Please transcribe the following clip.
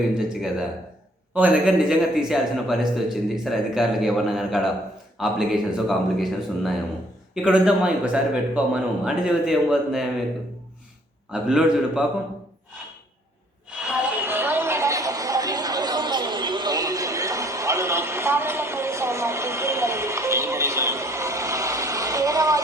ఉపయోగించవచ్చు కదా. ఒక దగ్గర నిజంగా తీసేయాల్సిన పరిస్థితి వచ్చింది. సరే, అధికారులకు ఏమన్నా కనుక అప్లికేషన్స్ కాంప్లికేషన్స్ ఉన్నాయేమో, ఇక్కడ వద్దమ్మా ఇంకోసారి పెట్టుకోమను మాట చెబితే ఏం పోతుందా మీకు? ఆ పిల్లోడు చూడు పాపం.